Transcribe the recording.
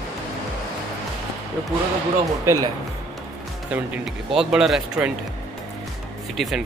ये पूरा का पूरा होटल है 17 डिग्री, बहुत बड़ा रेस्टोरेंट है सिटी सेंटर।